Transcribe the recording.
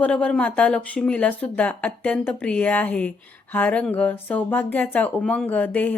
बरोबर माता लक्ष्मीला सुद्धा अत्यंत प्रिय आहे. हा रंग सौभाग्याचा उमंग देह.